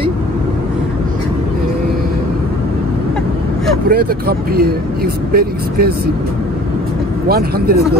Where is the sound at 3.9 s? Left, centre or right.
Right.